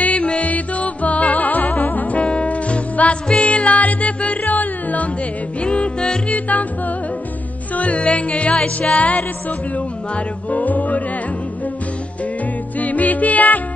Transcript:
Mig då var. Vad spelar det för roll om det är vinter utanför? Så länge jag är kär så blommar våren ut i mitt hjärta.